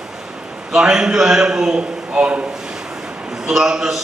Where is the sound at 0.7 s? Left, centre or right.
Centre.